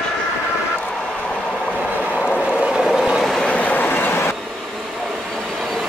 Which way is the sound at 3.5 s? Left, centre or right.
Left.